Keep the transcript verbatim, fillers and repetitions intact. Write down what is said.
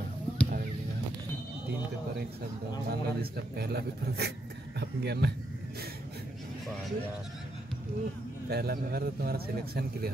तीन पेपर एक साथ दो, मान लो जिसका पहला पेपर खराब गया ना, पहला पेपर तो तुम्हारा सिलेक्शन के लिए।